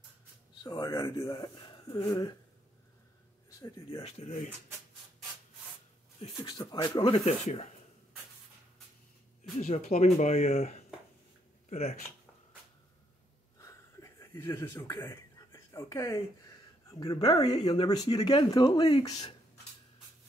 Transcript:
So I got to do that. This I did yesterday. They fixed the pipe. Oh, look at this here. This is a plumbing by FedEx. He says it's okay. I said, okay, I'm going to bury it. You'll never see it again until it leaks.